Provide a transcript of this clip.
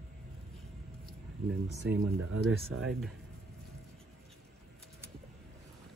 And then same on the other side.